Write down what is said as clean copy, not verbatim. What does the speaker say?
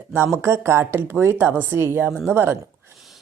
നമുക്ക് കാട്ടിൽ പോയി തപസ് ചെയ്യാമെന്ന് പറഞ്ഞു.